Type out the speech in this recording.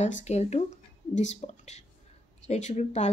Scale to this point. So it should be parallel.